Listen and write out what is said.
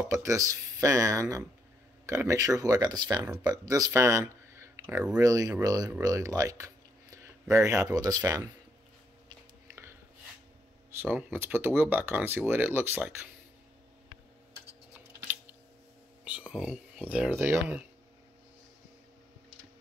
But this fan, I'm got to make sure who I got this fan from. But this fan, I really, really, really like. Very happy with this fan. So let's put the wheel back on and see what it looks like. So there they are.